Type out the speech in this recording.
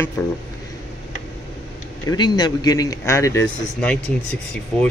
Everything that we're getting out of this is 1964.